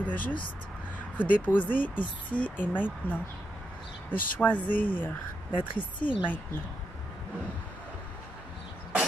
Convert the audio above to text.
De juste vous déposer ici et maintenant, de choisir d'être ici et maintenant.